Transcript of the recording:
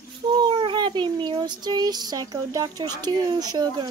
4 Happy Meals, 3 Psycho Doctors, 2 Sugar.